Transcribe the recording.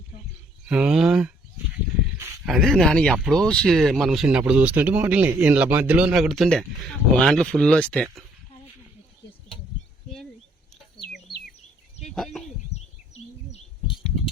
అదే నేను ఎప్పుడో మనం చిన్నప్పుడు చూస్తుంటే వాటిని ఇండ్ల మధ్యలో నగుడుతుండే, వాండ్లు ఫుల్ వస్తే.